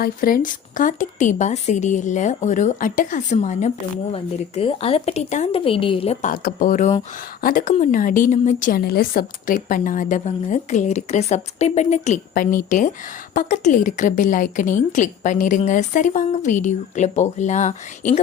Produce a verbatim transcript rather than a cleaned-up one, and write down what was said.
Hi friends, Karthik Deepa சீரியலில் ஒரு அட்டகாசமான ப்ரொமோ வந்திருக்கு. அதை பற்றி தான் இந்த வீடியோவில் பார்க்க போகிறோம். அதுக்கு முன்னாடி நம்ம சேனலை சப்ஸ்கிரைப் பண்ணாதவங்க கீழே இருக்கிற சப்ஸ்கிரைப் பட்டனை கிளிக் பண்ணிவிட்டு பக்கத்தில் இருக்கிற பெல் ஐக்கனையும் கிளிக் பண்ணிடுங்க. சரி வாங்க, வீடியோக்குள்ளே போகலாம். இங்கே.